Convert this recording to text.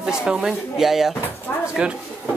This filming? Yeah. It's good.